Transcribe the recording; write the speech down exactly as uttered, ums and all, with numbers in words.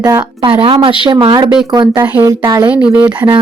ಪರಾಮರ್ಶೆ ಮಾಡ್ಬೇಕು ಅಂತ ಹೇಳ್ತಾಳೆ ನಿವೇದನ.